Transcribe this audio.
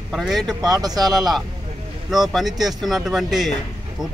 Private పాఠశాలలలో పనిచేస్తున్నటువంటి.